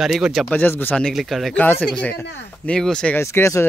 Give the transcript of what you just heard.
गाड़ी को जबरदस्त घुसाने के लिए कर रहे हैं। कहाँ से घुसेगा? नहीं घुसेगा, स्क्रैच हो।